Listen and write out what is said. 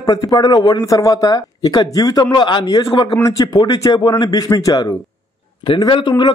ప్రత్తిపాడులో ఓడిన తర్వాత ఇక జీవితంలో ఆ నియోజకవర్గం నుంచి పోటీ చేయబోనని భీష్మించారు. 2009లో